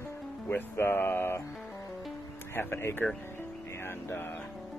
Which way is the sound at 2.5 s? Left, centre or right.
Left.